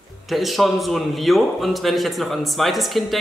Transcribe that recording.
Der ist schon so ein Leo und wenn ich jetzt noch an ein zweites Kind denke,